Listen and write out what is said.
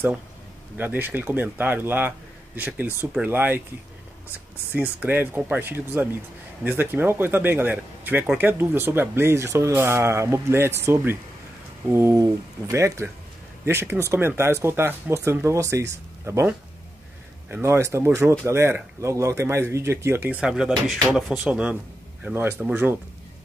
Já deixa aquele comentário lá, deixa aquele super like, se inscreve, compartilha com os amigos. Nesse daqui mesma coisa também, galera. Se tiver qualquer dúvida sobre a Blazer, sobre a Mobilete, sobre o Vectra, deixa aqui nos comentários que eu vou estar mostrando pra vocês, tá bom? É nóis, tamo junto, galera. Logo, logo tem mais vídeo aqui, ó. Quem sabe já da bichona funcionando. É nóis, tamo junto.